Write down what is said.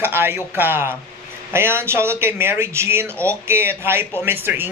Kaayo ka. Ayan, shoutout kay Mary Jean Okit. Hi po, Mr.